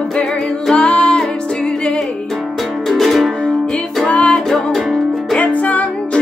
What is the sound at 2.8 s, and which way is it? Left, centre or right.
Music, centre.